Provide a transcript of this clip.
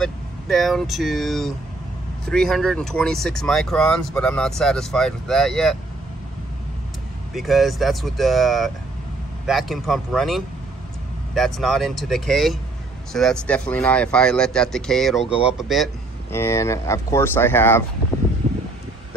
It down to 326 microns, but I'm not satisfied with that yet because that's with the vacuum pump running. That's not into decay, so that's definitely not. If I let that decay, it'll go up a bit. And of course I have